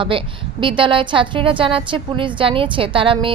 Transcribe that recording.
হবে। বিদ্যালয়ের ছাত্রীরা জানাচ্ছে, পুলিশ জানিয়েছে তারা মেয়ে।